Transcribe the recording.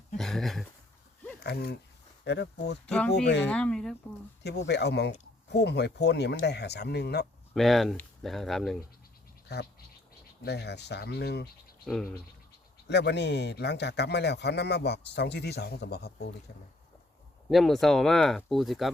อันเดี๋ยวถ้าปูที่ สอง ปูไป พี่ก็งามอยู่เด้อปู ที่ปูไปเอาหมองพุ่มหวยโพนเนี่ยมันได้หา31เนาะ แม่นนะฮะ31 ครับ ได้หา31 อืม แล้ววันนี้หลังจากกลับมาแล้วเขานำมาบอก2 4 2สมบอกครับปูหรือใช่ไหม เนี่ยมื้อเช้ามาปู่สิกลับ